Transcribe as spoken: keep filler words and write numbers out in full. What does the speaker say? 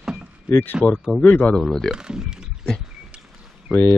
Üks kork on küll kadunud ju. Või.